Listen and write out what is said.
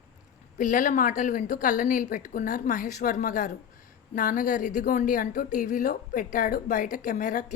పిల్లల మాటలు వింటూ కళ్ళనీళ్ళు పెట్టుకున్నారు మహేష్ వర్మగారు. నాన్నగారు ఇదిగోండి అంటూ టీవీలో పెట్టాడు బయట కెమెరా.